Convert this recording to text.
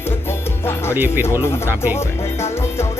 พอดีปิด volume ตามเพลงไป